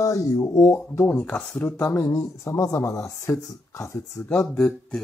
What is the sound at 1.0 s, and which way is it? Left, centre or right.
Speech, centre.